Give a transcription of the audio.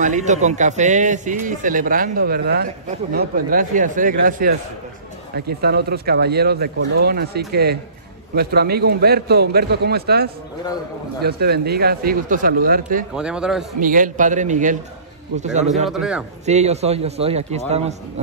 Malito con café, sí, celebrando, ¿verdad? No, pues gracias, gracias. Aquí están otros caballeros de Colón, así que nuestro amigo Humberto. Humberto, ¿cómo estás? Dios te bendiga, sí, gusto saludarte. ¿Cómo te llamas otra vez? Miguel, padre Miguel. Gusto saludarte. ¿Te conocí el otro día? Sí, yo soy, aquí estamos.